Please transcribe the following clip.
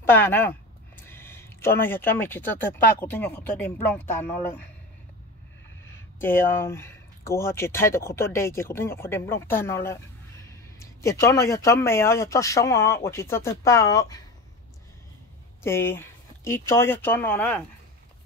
Ba nè cho nó cho mình chỉ cho tới ba của tôi nhỏ của tôi đem lông tàn nó lên chị cô họ chỉ thay được của tôi đây chị của tôi nhỏ của đem lông tàn nó lên chị cho nó cho mẹ cho sống我chỉ cho tới ba chị ít cho nó nè.